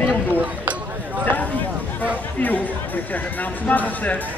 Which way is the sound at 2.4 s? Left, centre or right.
Left.